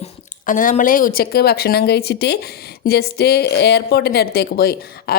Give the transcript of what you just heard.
അന്ന് നമ്മൾ ഉച്ചക്ക് ഭക്ഷണം കഴിച്ചിട്ട് ജസ്റ്റ് എയർപോർട്ടിന്റെ അടുത്തേക്ക് പോയി.